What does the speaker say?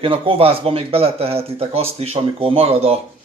Én a kolbászba még beletehetitek azt is, amikor marad a